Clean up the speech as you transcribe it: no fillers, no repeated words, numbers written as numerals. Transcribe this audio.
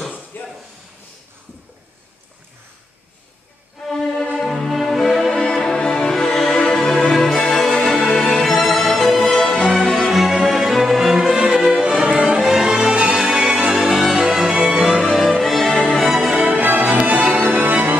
Piano.